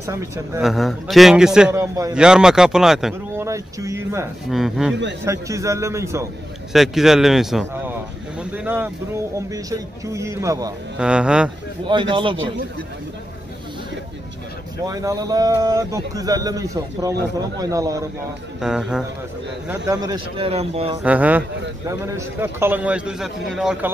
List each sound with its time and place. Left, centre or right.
0.0 s speech: centre
0.6 s a man's voice: centre
2.1 s a man's voice: centre
3.4 s speech: centre
4.5 s a man's voice: centre
5.2 s speech: centre
6.7 s a man's voice: centre
8.4 s vehicle: centre
9.5 s speech: centre
11.9 s a man's voice: right
14.9 s speech: centre
18.6 s a man's voice: centre
19.7 s a man's voice: centre
21.0 s speech: centre